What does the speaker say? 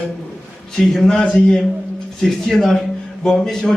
В цій гімназії, в цих стінах, бо ми сьогодні.